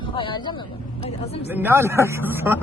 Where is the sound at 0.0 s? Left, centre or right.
Centre.